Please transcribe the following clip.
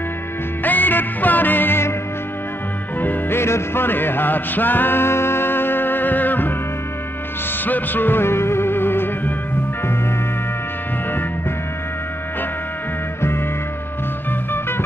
Ain't it funny? Ain't it funny how time slips away?